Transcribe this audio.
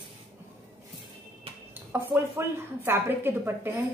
और full fabric के दुपट्टे हैं।